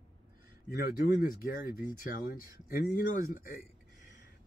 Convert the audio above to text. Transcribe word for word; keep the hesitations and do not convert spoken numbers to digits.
You know, doing this Gary Vee challenge, and you know, it's,